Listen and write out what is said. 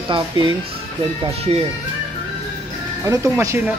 Toppings, then cashier. Ano tong machine na?